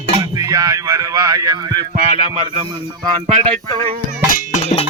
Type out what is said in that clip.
பசியாய் வருவாய் என்று பாலமர்தம் தான் படைத்தோம்.